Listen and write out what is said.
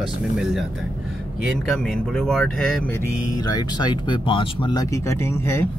बस में मिल जाता है। ये इनका मेन बुलेवार्ड है। मेरी राइट साइड पे 5 मरला की कटिंग है।